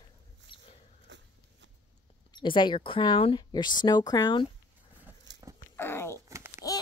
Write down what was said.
Is that your crown? Your snow crown? I